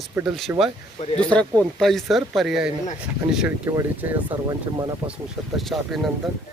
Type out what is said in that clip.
हॉस्पिटलशिवाय दुसरा कोणताही सर पर्याय नाही. आणि शेळकेवाडीच्या या सर्वांचे मनापासून शतशः अभिनंदन.